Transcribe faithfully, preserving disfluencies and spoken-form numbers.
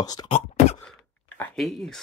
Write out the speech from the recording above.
I hate you.